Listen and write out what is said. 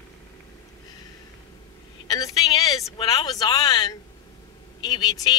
And the thing is, when I was on EBT,